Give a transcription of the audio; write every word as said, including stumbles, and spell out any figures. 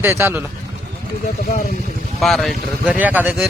ते चालूला? बारा लिटर. घरी एखाद्या घरी.